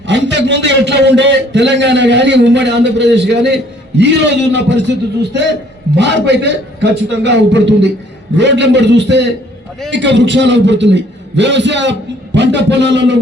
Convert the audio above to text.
అంతకుముందు ఎట్లా ఉండే తెలంగాణ కానీ ఉమ్మడి ఆంధ్రప్రదేశ్ కానీ ఈ రోజు ఉన్న పరిస్థితి చూస్తే మార్పు అయితే ఖచ్చితంగా అవుపడుతుంది. రోడ్ల నెంబర్ చూస్తే అనేక వృక్షాలు అవుపడుతున్నాయి. వ్యవసాయ పంట పొలాలలో.